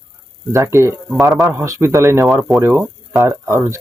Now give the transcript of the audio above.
যাকে বারবার হসপিটালে নেওয়ার পরেও তার।